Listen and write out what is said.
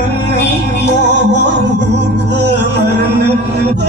मोह भूख मरण।